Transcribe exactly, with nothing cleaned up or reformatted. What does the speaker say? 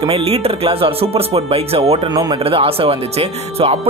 Litre class or super sport பைக்ஸை ஓட்டணும்ன்றது ஆசை வந்துச்சு. So அப்படி.